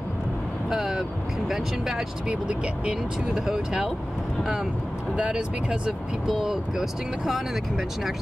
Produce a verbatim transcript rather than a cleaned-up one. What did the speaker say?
a convention badge to be able to get into the hotel. Um, that is because of people ghosting the con and the convention actually.